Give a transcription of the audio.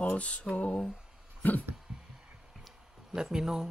Also, let me know.